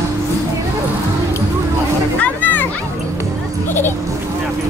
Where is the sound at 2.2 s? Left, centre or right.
Left.